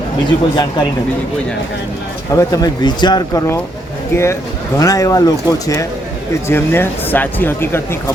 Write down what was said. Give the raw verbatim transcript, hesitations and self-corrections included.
બીજી કોઈ જાણકારી નથી? બીજી કોઈ જાણકારી નહીં. હવે તમે વિચાર કરો કે ઘણા એવા લોકો છે કે જેમને સાચી હકીકતની ખબર.